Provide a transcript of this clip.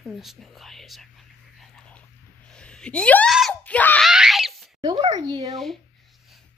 And this new guy is. Yo, guys! Who are you?